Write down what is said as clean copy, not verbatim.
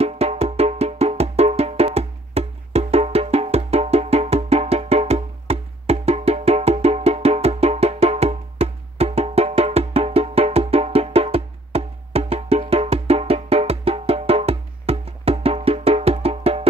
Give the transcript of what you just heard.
(no speech)